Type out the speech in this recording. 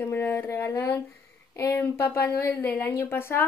Que me lo regalaron en Papá Noel del año pasado.